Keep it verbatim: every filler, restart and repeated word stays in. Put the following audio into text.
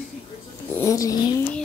And here.